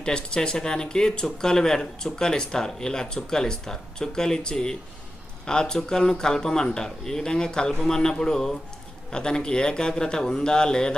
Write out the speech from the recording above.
Test చేసేదానికి చుక్కలు ఇస్తారు. ఇలా చుక్కలు ఇస్తారు. చుక్కలు ఇచ్చి ఆ చుక్కలను కలపమంటారు. ఈ విధంగా కలపమన్నప్పుడు అతనికి ఏకాగ్రత ఉందా లేదా.